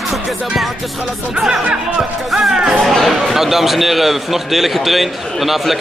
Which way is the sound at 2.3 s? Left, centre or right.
Centre.